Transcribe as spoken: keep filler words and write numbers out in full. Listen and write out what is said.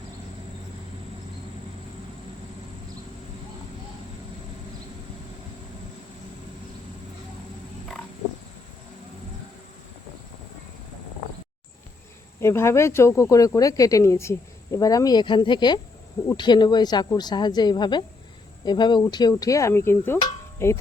এভাবে চৌকো করে করে কেটে নিয়েছি। এবার আমি এখান থেকে উঠিয়ে নেব এই চাকুর সাহায্যে। এভাবে এভাবে উঠিয়ে উঠিয়ে আমি কিন্তু এই।